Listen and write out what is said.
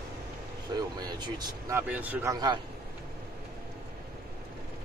所以我们也去那边吃看看。